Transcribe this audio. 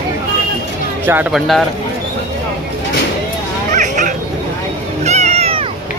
चाट भंडार.